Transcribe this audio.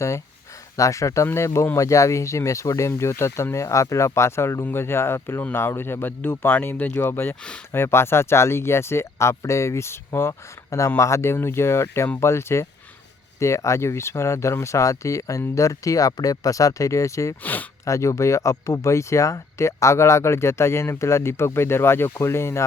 Last તમને બહુ મજા આવી હશે મેશ્વો ડેમ જોતા તમને. આ પેલા પાછળ ડુંગર છે, આ પેલું નાવડું છે, બધું પાણી અંદર જોવા મળે. હવે પાછા ચાલી ગયા છે આપણે વિશ્વ અને મહાદેવનું જે ટેમ્પલ છે તે આજે વિશ્વનાથ ધર્મશાળાથી અંદરથી આપણે પસાર થઈ રહ્યા છે. આ જો ભાઈ અપ્પુભાઈ છે, આ તે આગળ આગળ જતા જઈને પેલા દીપકભાઈ દરવાજો ખોલીને.